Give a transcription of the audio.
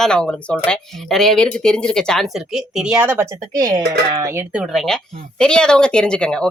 நான் உங்களுக்கு சொல்றேன். நிறைய பேருக்கு தெரிஞ்சிருக்க சான்ஸ் இருக்கு. தெரியாத பட்சத்துக்கு நான் எடுத்து விடுறேங்க. தெரியாதவங்க தெரிஞ்சுக்கங்க.